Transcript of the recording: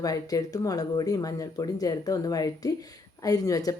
വഴറ്റിയെടുത്ത് മുളക് പൊടിയും മഞ്ഞൾപ്പൊടിയും ചേർത്ത് ഒന്ന് വഴറ്റി അരിഞ്ഞു വെച്ച.